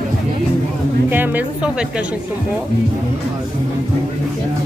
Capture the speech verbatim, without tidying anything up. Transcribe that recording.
Que é o mesmo sorvete que a gente tomou.